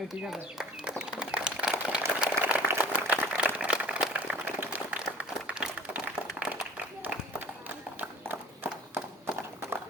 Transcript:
ঠিক আছে।